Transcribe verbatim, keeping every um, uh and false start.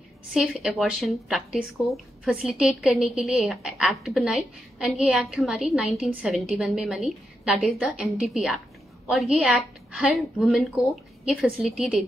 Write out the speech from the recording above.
Safe abortion practice को facilitate करने के लिए एक्ट बनाई एंड ये एक्ट हमारी nineteen seventy one में बनी, that is the M T P Act. और ये एक्ट हर वुमेन को ये फैसिलिटी देती।